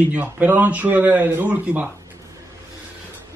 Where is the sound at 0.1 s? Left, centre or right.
Right.